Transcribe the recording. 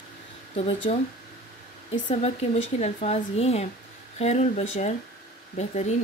तो बच्चों, इस सबक के मुश्किल अल्फाज ये हैं: खैरुल बशर बेहतरीन।